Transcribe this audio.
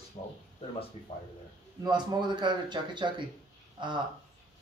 Smoke. There must be fire there. Но аз мога да кажа, чакай, чакай.